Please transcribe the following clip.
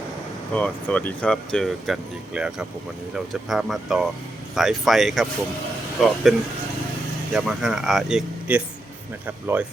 ก็สวัสดีครับเจอกันอีกแล้วครับผมวันนี้เราจะพามาต่อสายไฟครับผมก็เป็น Yamaha RXF นะครับ